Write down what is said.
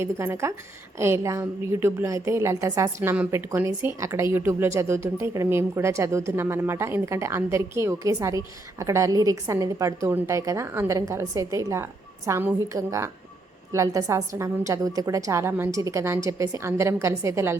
కనుక ఇలా యూట్యూబ్లో అయితే లలిత సహస్రనామం పెట్టుకొనేసి అక్కడ యూట్యూబ్లో చదువుతుంటే ఇక్కడ మేము కూడా చదువుతున్నాం అనమాట. ఎందుకంటే అందరికీ ఒకేసారి అక్కడ లిరిక్స్ అనేది పడుతూ ఉంటాయి కదా, అందరం కలిసి అయితే ఇలా సామూహికంగా లలిత సహస్రనామం చదివితే కూడా చాలా మంచిది కదా అని చెప్పేసి అందరం కలిసి అయితే లలిత.